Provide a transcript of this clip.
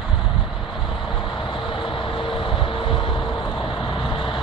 (no speech)